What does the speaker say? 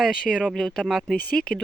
Я ще й роблю томатний сік і.